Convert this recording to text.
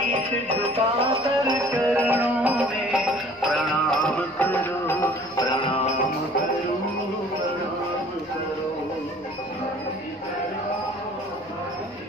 झुका कर चरणों में प्रणाम करो, प्रणाम करो, प्रणाम करो।